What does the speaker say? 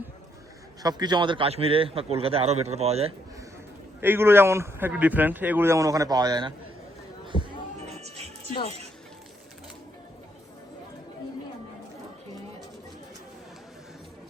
সব কিছু আমাদের কাশ্মীরে বা কলকাতায় আরও বেটার পাওয়া যায়। এইগুলো যেমন একটু ডিফারেন্ট, এগুলো যেমন ওখানে পাওয়া যায় না।